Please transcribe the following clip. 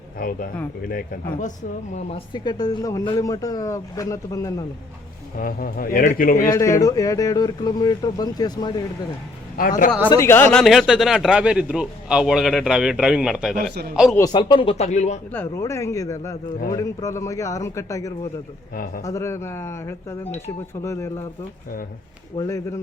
ಹೌದಾ, ವಿನಾಯಕ್ ಅಂತ. ಬಸ್ ಮಾಸ್ತಿಕಟ್ಟದಿಂದ ಹೊನ್ನಳ್ಳಿ ಮಠ ಬೆನ್ನತ್ತು ಬಂದೆ ನಾನು. ಹಾ ಹಾ ಹಾ 2 ಕಿಲೋಮೀಟರ್. 2, 2.5 ಕಿಲೋಮೀಟರ್ ಬಂದು ಚೇಸ್ ಮಾಡಿ ಹಿಡ್ದೇನೆ. ಸರ್, ಈಗ ನಾನು ಹೇಳ್ತಾ ಇದ್ದೇನೆ, ಆ ಡ್ರೈವರ್ ಇದ್ರು, ಆ ಒಳಗಡೆ ಡ್ರೈವಿಂಗ್ ಮಾಡ್ತಾ ಇದ್ದಾರೆ, ಅವ್ರಿಗೆ ಸ್ವಲ್ಪನೂ ಗೊತ್ತಾಗ್ಲಿಲ್ವಾ? ಇಲ್ಲ, ರೋಡೇ ಹಂಗಿದೆ ಅಲ್ಲ ಅದು. ರೋಡಿನ ಪ್ರಾಬ್ಲಮ್ ಆಗಿ ಆರ್ಮ್ ಕಟ್ ಆಗಿರ್ಬೋದು ಅದು. ಆದ್ರೆ ನಾ ಹೇಳ್ತಾ ಇದ್ದೆ, ನಸೀಬ ಚಲೋ ಇದೆ ಎಲ್ಲಾರ್ದು, ಒಳ್ಳೆ ಇದರಿಂದ.